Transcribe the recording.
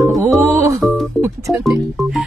오, 운전해.